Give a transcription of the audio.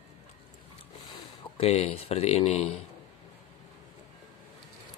Oke, seperti ini.